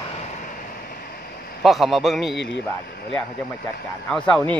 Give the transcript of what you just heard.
พอเข้ามาเบิ่งมีอีหลีบาดนี้ มื้อแลงเขาจะมาจัดการ เอาเช้านี้